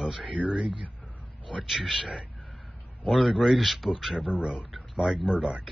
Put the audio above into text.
Of hearing what you say. One of the greatest books ever wrote, Mike Murdock.